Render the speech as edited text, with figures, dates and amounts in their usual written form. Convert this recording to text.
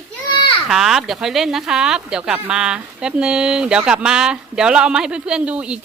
ครับ เดี๋ยวค่อยเล่นนะครับ เดี๋ยวกลับมาแป๊บนึง เดี๋ยวกลับมา เดี๋ยวเราเอามาให้เพื่อนๆดูอีก